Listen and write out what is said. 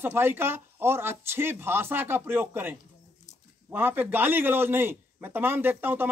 सफाई का और अच्छी भाषा का प्रयोग करें, वहां पे गाली गलौज नहीं। मैं तमाम देखता हूं।